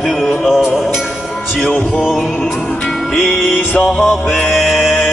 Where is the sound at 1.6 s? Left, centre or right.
Left.